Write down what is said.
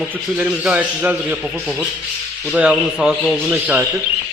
Pamukçuk tüylerimiz gayet güzel duruyor, pofur pofur. Bu da yavrunun sağlıklı olduğuna işarettir.